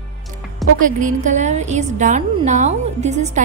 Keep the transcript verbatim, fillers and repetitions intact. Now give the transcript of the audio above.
Okay, green color is done. Now this is time.